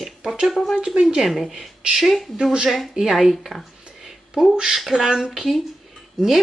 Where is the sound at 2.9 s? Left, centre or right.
Centre.